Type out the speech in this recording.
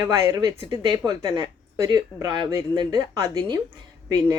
വയറ് വെച്ചിട്ട് ഇതേപോലെ തന്നെ ഒരു ബ്രാ വരുന്നുണ്ട്. അതിനും പിന്നെ.